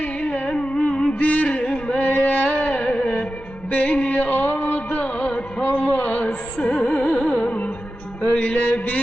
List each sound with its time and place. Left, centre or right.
0.3 s music: left
1.2 s music: left
1.6 s music: left
2.0 s a sound: left
3.0 s music: left
5.0 s music: left
5.6 s a sound: left
6.2 s music: left
8.2 s mantra: left